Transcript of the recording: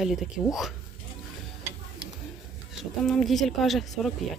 Такі ух. Що там нам дізель каже? 45.